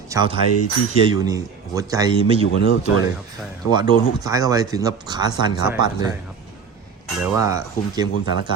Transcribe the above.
ชาวไทยที่เชียร์อยู่นี่ หัวใจไม่อยู่กับเนื้อกับตัวเลย ใช่ครับใช่ครับ จังหวะโดนฮุกซ้ายเข้าไปถึงกับขาสั่นขาปัดเลย ใช่ครับ แต่ว่าคุมเกมคุมสถานการณ์